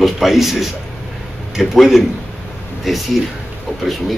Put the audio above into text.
Los países que pueden decir o presumir.